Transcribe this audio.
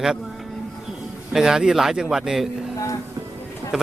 ครับ ในขณะที่หลายจังหวัดเนี่ย